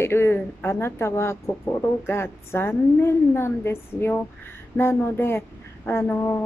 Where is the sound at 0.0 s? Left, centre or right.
Left.